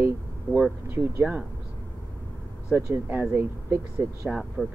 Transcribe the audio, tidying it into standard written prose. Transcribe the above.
Work two jobs, such as a fix-it shop for.